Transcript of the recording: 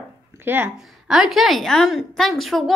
Yeah. Okay, thanks for watching.